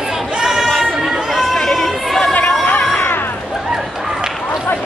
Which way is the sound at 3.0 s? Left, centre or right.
Left.